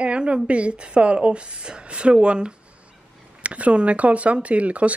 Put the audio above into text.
Är ändå en bit för oss från Karlshamn till.